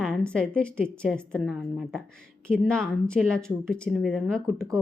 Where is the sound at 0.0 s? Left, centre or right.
Centre.